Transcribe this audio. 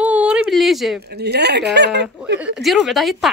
ضروري من les j'aime. ياك. ديروا بعدا هي.